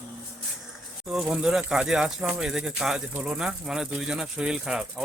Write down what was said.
তো বন্ধুরা কাজে আসলাম, এদিকে কাজ হলো না, মানে দুইজনের শরীর খারাপ।